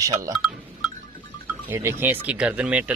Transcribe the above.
माशाल्लाह। ये देखें इसकी गर्दन में।